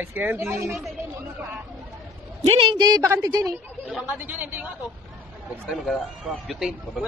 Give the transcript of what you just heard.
Ice candy. Jenny, Jenny, bakante Jenny. Next time, butane.